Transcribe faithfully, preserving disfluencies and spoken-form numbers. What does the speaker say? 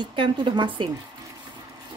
Ikan tu dah masin.